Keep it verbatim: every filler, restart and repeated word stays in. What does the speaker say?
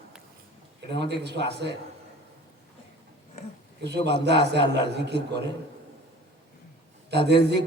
এটার মধ্যে কিছু আছে, কিছু বান্দা আছে আল্লাহর জিকির করে, তাদের জিকির।